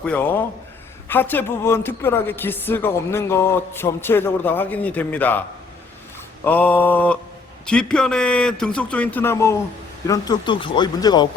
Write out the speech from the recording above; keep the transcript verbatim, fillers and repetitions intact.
고요. 하체 부분 특별하게 기스가 없는 거 전체적으로 다 확인이 됩니다. 어, 뒤편에 등속 조인트나 뭐 이런 쪽도 거의 문제가 없고.